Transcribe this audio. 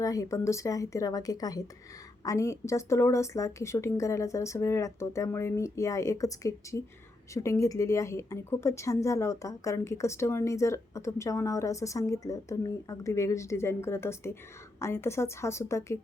आहे, पण दुसरे आहे ते रवा केक आहेत. आणि जास्त लोड असला की शूटिंग करायला जरासा वेळ लागतो, त्यामुळे मी या एकच केकची शूटिंग घेतलेली आहे आणि खूपच छान झाला होता. कारण की कस्टमरनी जर तुमच्या मनावर असं सांगितलं तर मी अगदी वेगळीच डिझाईन करत असते. आणि तसाच हा सुद्धा केक.